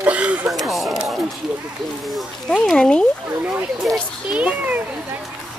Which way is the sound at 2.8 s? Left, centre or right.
Centre.